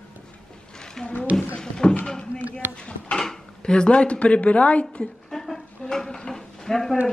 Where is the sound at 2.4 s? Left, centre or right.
Right.